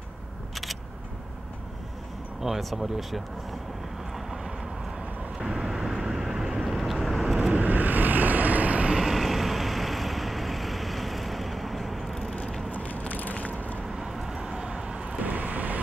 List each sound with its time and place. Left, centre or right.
2.4 s speech: centre
5.4 s vehicle: centre
7.5 s vehicle: right
8.9 s vehicle: centre
12.1 s a sound: centre
12.7 s a sound: left
13.8 s vehicle: centre
15.2 s vehicle: right